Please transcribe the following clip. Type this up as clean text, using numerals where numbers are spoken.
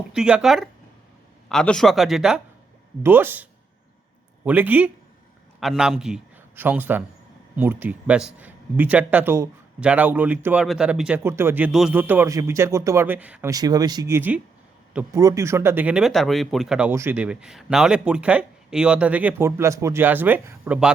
যৌক্তিক আকার, আদর্শ আকার যেটা, দোষ হলে কি আর নাম কি, সংস্থান, মূর্তি, ব্যাস। বিচারটা তো যারা ওগুলো লিখতে পারবে তারা বিচার করতে পারবে, যে দোষ ধরতে পারবে সে বিচার করতে পারবে। আমি সেভাবে শিখিয়েছি। তো পুরো টিউশনটা দেখে নেবে, তারপরে এই পরীক্ষাটা অবশ্যই দেবে। না হলে পরীক্ষায় এই অধ্যায় থেকে 4+4 যে আসবে ওটা বাদ।